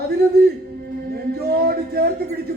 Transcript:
അതിനെ നീ നെഞ്ചോട് ചേർത്ത് പിടിച്ച്.